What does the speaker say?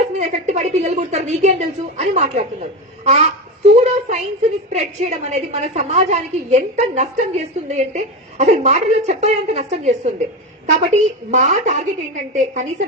మీద ఎఫెక్ట్ పడి పిల్లలు పుడతారు, నీకేం తెలుసు అని మాట్లాడుతున్నారు. ఆ సూడో సైన్స్ ని స్ప్రెడ్ చేయడం అనేది మన సమాజానికి ఎంత నష్టం చేస్తుంది అంటే అసలు మాటల్లో చెప్పలేనంత నష్టం చేస్తుంది. కాబట్టి మా టార్గెట్ ఏంటంటే కనీసం